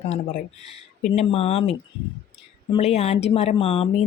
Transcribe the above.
അങ്ങനെ പറയും. പിന്നെ മാമി, നമ്മൾ ഈ ആൻറ്റിമാരെ മാമി.